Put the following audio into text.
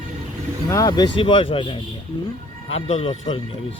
না, বেশি বয়স হয় না, 8-10 বছর নিয়ে বেশি।